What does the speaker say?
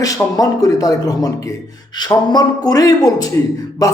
সম্মান করি তারেক রহমানকে, সম্মান করেই বলছি।